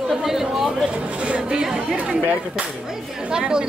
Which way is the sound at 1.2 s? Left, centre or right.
Centre.